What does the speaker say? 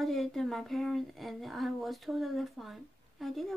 My parents and I was totally fine. I didn't.